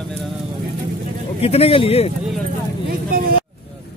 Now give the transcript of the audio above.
कितने के लिए?